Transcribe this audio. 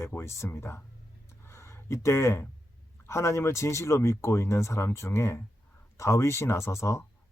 있습니다. 이때 하나님을 진실로 믿고 있는 사람 중에 다윗이 나서서